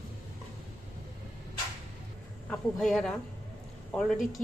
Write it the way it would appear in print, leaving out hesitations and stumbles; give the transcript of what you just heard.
আপু ভাইয়ারা অলরেডি কি।